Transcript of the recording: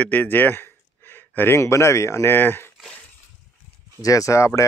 જે રિંગ બનાવી અને જે છે આપણે.